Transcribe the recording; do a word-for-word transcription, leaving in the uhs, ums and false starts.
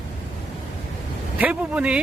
대부분이.